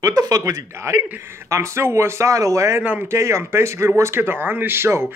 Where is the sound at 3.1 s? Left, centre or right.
Right.